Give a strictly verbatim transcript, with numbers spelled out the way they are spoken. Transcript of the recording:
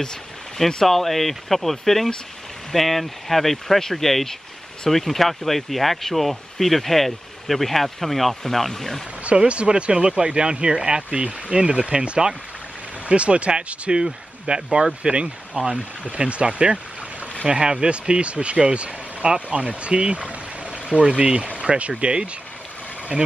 Install a couple of fittings and have a pressure gauge so we can calculate the actual feet of head that we have coming off the mountain here. So this is what it's gonna look like down here at the end of the penstock. This will attach to that barb fitting on the penstock there. I'm gonna have this piece which goes up on a T for the pressure gauge. And then